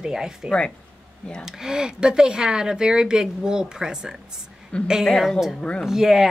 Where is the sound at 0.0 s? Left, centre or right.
Centre.